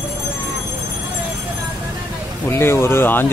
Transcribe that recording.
உள்ளே ஒரு